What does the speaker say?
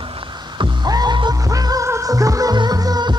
All the crowds come in.